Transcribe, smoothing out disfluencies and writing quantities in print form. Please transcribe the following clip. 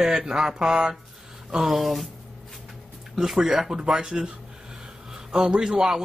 And iPod, just for your Apple devices. Reason why I